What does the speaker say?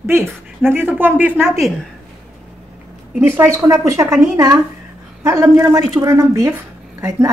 Beef. Nandito po ang beef natin. Ini-slice ko na po siya kanina. Alam niyo naman itsura ng beef. Kahit na